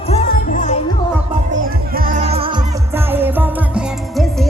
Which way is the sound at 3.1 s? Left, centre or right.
Centre.